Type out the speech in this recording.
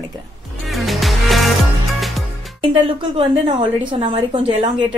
நினைக்கிறேன். இந்த லுக்குக்கு வந்து நான் ஆல்ரெடி சொன்ன மாதிரி கொஞ்சம் எலாங்கேட்டட்.